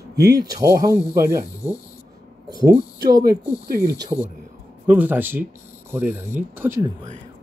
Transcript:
이 저항 구간이 아니고 고점의 꼭대기를 쳐버려요. 그러면서 다시 거래량이 터지는 거예요.